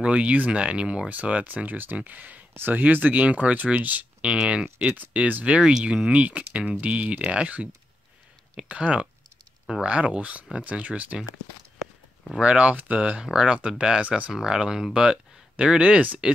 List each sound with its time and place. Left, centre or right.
0.0 s speech: right
4.2 s speech: centre
4.7 s speech: right
12.4 s speech: right
13.2 s speech: centre
14.0 s speech: right
14.3 s speech: centre